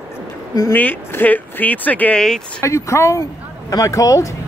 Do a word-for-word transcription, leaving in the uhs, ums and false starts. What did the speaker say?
Meat, P- Pizzagate. Are you cold? Am I cold?